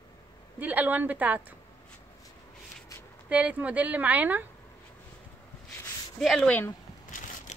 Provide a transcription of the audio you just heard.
دي الألوان بتاعته. تالت موديل معانا، دي ألوانه.